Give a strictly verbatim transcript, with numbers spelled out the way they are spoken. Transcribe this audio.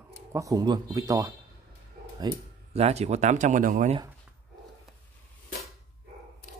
Quá khủng luôn của Victor. Đấy, giá chỉ có tám trăm ngàn đồng các bác nhé.